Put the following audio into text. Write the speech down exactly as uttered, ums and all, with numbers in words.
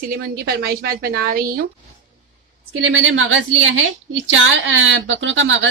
इसलिए मैं उनकी फरमाइश में आज बना रही हूँ। इसके लिए मैंने मगज़ लिया है, ये चार बकरों का मगज़।